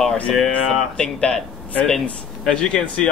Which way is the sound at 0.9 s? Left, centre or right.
Centre.